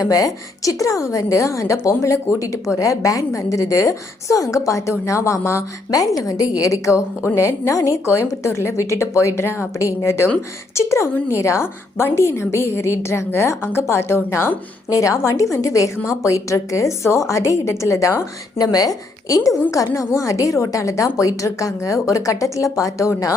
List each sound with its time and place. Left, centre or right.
0.0 s a woman's voice: left
5.9 s a woman's voice: left
6.6 s a woman's voice: left
14.8 s a woman's voice: left
18.6 s a woman's voice: left